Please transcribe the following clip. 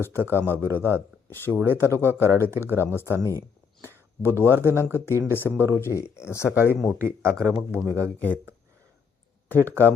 कामाविरोधात शिवडे तालुका कराड येथील ग्रामस्थांनी बुधवार दिनांक 3 डिसेंबर रोजी सकाळी मोठी आक्रमक भूमिका घेत थेट काम.